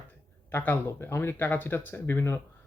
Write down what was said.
টাকার লোভে। আওয়ামী লীগ টাকা ছিটাচ্ছে বিভিন্ন।